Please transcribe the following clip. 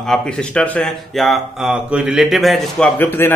आपकी सिस्टर्स हैं या कोई रिलेटिव है जिसको आप गिफ्ट देना।